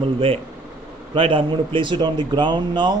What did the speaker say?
way. Right, I'm going to place it on the ground now.